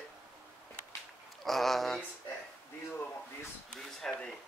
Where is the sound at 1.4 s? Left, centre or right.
Centre.